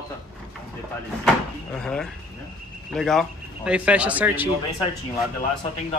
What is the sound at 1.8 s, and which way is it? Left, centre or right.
Speech, centre.